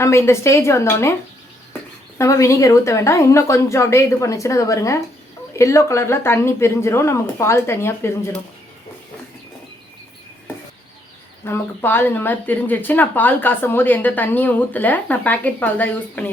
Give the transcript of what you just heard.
நம்ம இந்த ஸ்டேஜ் வந்தோடனே நம்ம வினிகர் ஊற்ற வேண்டாம். இன்னும் கொஞ்சம் அப்படியே இது பண்ணுச்சுன்னா அதை பாருங்க, எல்லோ கலரில் தண்ணி பிரிஞ்சிரும். நமக்கு பால் தனியாக பிரிஞ்சிரும். நமக்கு பால் இந்த மாதிரி பிரிஞ்சிடுச்சு. நான் பால் காசும் போது எந்த தண்ணியும் ஊற்றலை, நான் பேக்கெட் பால் தான் யூஸ் பண்ணி.